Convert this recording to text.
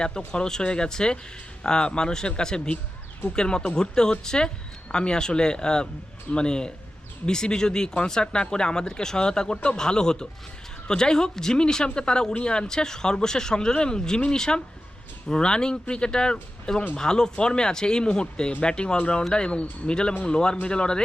এত খরচ হয়ে গেছে, মানুষের কাছে ভিক্ষুকের মতো ঘুরতে হচ্ছে। আমি আসলে মানে বিসিবি যদি কনসার্ট না করে আমাদেরকে সহায়তা করতো ভালো হতো। তো যাই হোক, জিমি নিশামকে তারা উড়িয়ে আনছে সর্বশেষ সংযোজন, এবং Jimmy Neesham running cricketer এবং ভালো ফর্মে আছে এই মুহূর্তে, ব্যাটিং অলরাউন্ডার এবং মিডল এবং লোয়ার মিডল অর্ডারে।